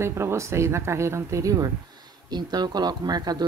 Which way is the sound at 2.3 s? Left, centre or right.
Right.